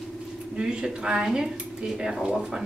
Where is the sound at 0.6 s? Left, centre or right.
Right.